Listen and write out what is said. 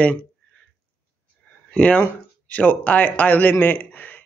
You know? So I limit.